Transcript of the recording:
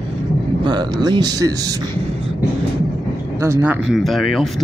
But at least it's doesn't happen very often.